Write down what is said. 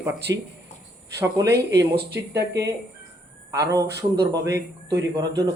পাচ্ছি। সকলেই এই মসজিদটাকে আরও সুন্দরভাবে তৈরি করার জন্য।